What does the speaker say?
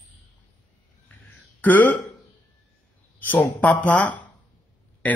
Que son papa est